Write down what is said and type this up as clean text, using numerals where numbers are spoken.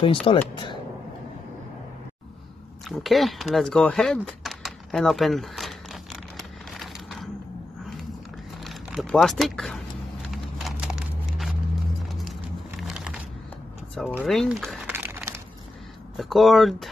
To install it. Okay, let's go ahead and open the plastic. That's our ring, the cord.